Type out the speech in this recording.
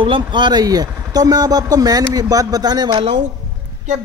Problem आ रही है। तो मैं अब आपको मेन बात बताने वाला हूँ कि।